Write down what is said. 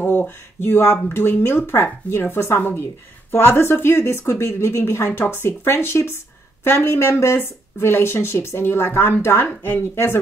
Or you are doing meal prep, you know, for some of you. For others of you, this could be leaving behind toxic friendships, family members, relationships, and you're like, I'm done. And as a